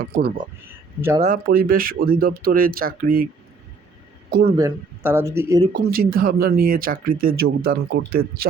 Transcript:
করব। যারা পরিবেশ অধিদপ্তরে চাকরি করবেন, তারা যদি এরকম চিন্তাভাবনা নিয়ে চাকরিতে যোগদান করতে চান।